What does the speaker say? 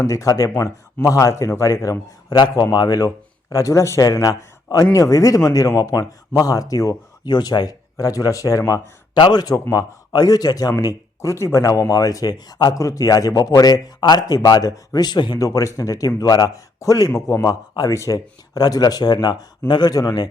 મંદિર ખાતે પણ મહાઆરતીનો કાર્યક્રમ રાખવામાં આવેલો. રાજુલા શહેરના અન્ય વિવિધ મંદિરોમાં પણ મહાઆરતીઓ યોજાઈ. રાજુલા શહેરમાં ટાવર ચોકમાં અયોધ્યા ધામની કૃતિ બનાવવામાં આવેલ છે. આ કૃતિ આજે બપોરે આરતી બાદ વિશ્વ હિન્દુ પરિષદની ટીમ દ્વારા ખુલ્લી મૂકવામાં આવી છે. રાજુલા શહેરના નગરજનોને.